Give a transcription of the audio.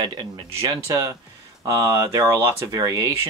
And magenta. There are lots of variations.